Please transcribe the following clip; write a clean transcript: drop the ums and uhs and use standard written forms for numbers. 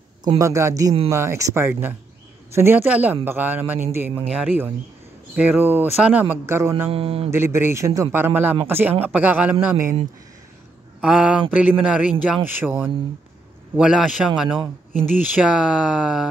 Kumbaga, deem expired na. So hindi natin alam, baka naman hindi mangyari yon. Pero sana magkaroon ng deliberation doon para malaman. Kasi ang pagkakalam namin, ang preliminary injunction, wala siyang ano, hindi siya.